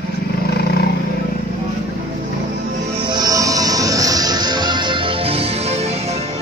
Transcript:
(no speech)